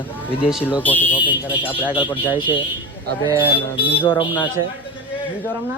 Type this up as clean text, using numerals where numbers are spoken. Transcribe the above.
વિદેશી લોકો શોપિંગ કરે છે. આપણે આગળ પણ જાય છે. આ બેન મિઝોરમના છે. મિઝોરમના.